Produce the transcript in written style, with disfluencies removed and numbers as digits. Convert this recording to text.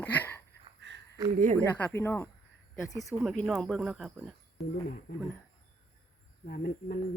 อีหลี พุ่นนะคะพี่น้อง เดี๋ยวสิซูมให้พี่น้องเบิ่งเนาะค่ะพุ่นนะ ดูหมากมัน พุ่นนะ ว่ามัน